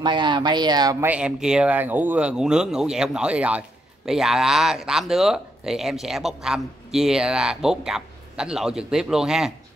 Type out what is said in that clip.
Mấy em kia ngủ nướng ngủ dậy không nổi rồi. Bây giờ 8 đứa thì em sẽ bốc thăm chia ra 4 cặp đánh lộ trực tiếp luôn ha.